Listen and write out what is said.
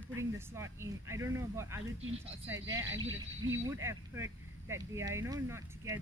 Putting the slot in. I don't know about other teams outside there. We would have heard that they are not together.